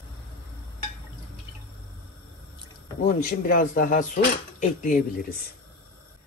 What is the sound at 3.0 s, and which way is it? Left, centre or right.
Speech, left.